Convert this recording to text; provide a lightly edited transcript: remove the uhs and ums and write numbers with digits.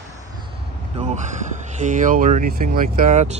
No hail or anything like that.